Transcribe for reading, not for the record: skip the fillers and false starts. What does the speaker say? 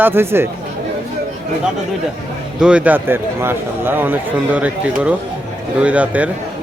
দাঁত হয়েছে? দুই দাঁতের, মাশাআল্লাহ, অনেক সুন্দর একটি গরু, দুই দাঁতের।